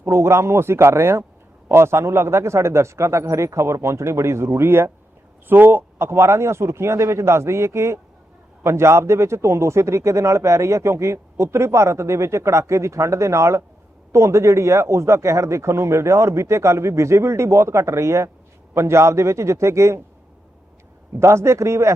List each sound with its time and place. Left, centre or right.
0.0 s a man's voice: right
21.2 s speech: right